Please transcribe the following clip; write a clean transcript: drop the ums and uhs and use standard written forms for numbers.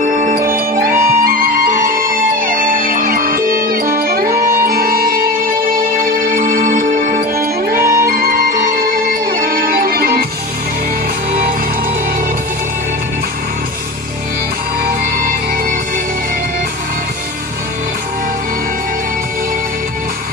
(no speech)